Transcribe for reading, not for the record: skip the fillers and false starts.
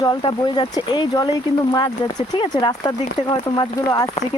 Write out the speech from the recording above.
জলটা বয়ে যাচ্ছে, এই জলেই কিন্তু মাছ যাচ্ছে, ঠিক আছে। রাস্তার দিক থেকে হয়তো মাছগুলো আসছে।